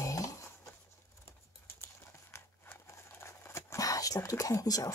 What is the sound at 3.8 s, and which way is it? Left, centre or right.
Whispering, left.